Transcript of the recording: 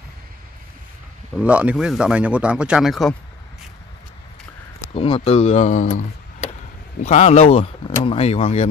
Lợn thì không biết dạo này nhà cô Tám có chăn hay không. Cũng là từ cũng khá là lâu rồi. Hôm nay thì Hoàng Hiền.